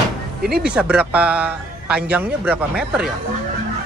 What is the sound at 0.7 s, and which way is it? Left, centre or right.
Speech, centre.